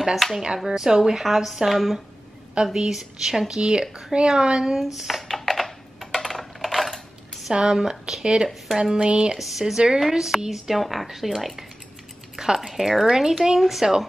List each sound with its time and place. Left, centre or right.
0.0 s a woman's voice: centre
0.7 s speech: centre
2.5 s speech: centre
4.7 s a woman's voice: centre
5.3 s typing: centre
7.5 s speech: centre
9.4 s a woman's voice: centre
12.4 s a woman's voice: centre